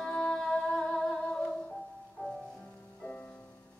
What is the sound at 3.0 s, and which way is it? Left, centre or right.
Music, centre.